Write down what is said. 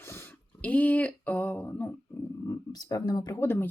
І ну, з певними пригодами.